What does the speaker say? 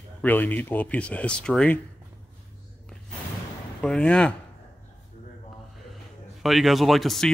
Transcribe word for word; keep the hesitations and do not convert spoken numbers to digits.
Really neat little piece of history. But yeah, thought you guys would like to see.